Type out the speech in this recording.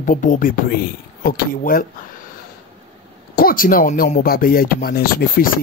Bɔ bɔɔl bebree. Okay, well, coach na ɔne ɔmo ba bɛyɛ adwuma no nso mefiri sɛ.